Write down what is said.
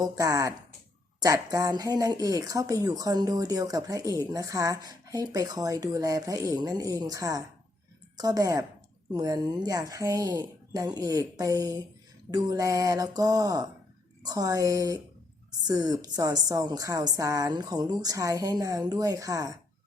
อกาส จัดการให้นางเอกเข้าไปอยู่คอนโดเดียวกับพระเอกนะคะ ให้ไปคอยดูแลพระเอกนั่นเองค่ะ ก็แบบเหมือนอยากให้นางเอกไป ดูแลแล้วก็ คอย สืบสอดส่องข่าวสารของลูกชายให้นางด้วยค่ะ